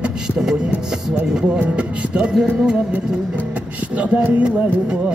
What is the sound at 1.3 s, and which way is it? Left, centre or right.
Music, centre.